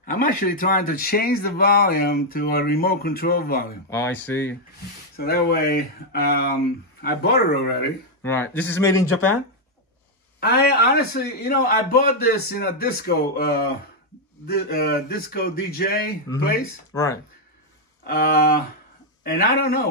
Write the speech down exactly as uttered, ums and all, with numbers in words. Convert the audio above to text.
I'm actually trying to change the volume to a remote control volume. Oh, I see. So that way, um, I bought it already. Right. This is made in Japan? I honestly, you know, I bought this in a disco, uh, di- uh, disco D J Mm-hmm. place. Right. Uh, and I don't know.